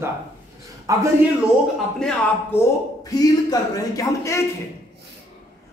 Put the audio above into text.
अगर ये लोग अपने आप को फील कर रहे हैं कि हम एक हैं।